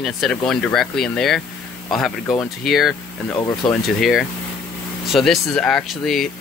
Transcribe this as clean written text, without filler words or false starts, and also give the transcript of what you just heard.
Instead of going directly in there, I'll have it go into here and overflow into here. So this is actually